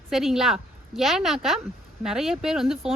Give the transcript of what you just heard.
சரிங்களா? ஏன்னாக்கா நிறைய பேர் வந்து ஃபோன்